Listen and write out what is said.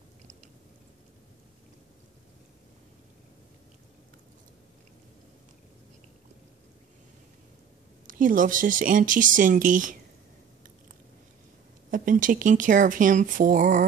He loves his Auntie Cindie. I've been taking care of him for